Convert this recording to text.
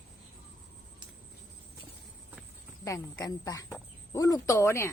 แบ่งกันไป อู้ลูกโตเนี่ย